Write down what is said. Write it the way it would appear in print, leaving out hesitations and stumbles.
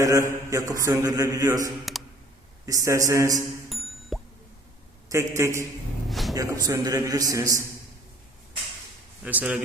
Yakıp söndürülebiliyor. İsterseniz tek tek yakıp söndürebilirsiniz. Mesela.